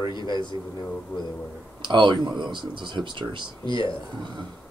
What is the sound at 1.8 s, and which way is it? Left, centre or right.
Speech, right.